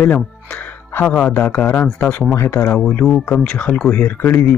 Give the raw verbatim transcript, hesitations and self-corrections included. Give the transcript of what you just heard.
فلم هغه اداکاران ستاسو مخې ته راولو کوم چې خلکو هېر کړي دي.